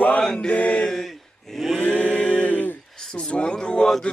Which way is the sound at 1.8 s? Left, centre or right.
Left.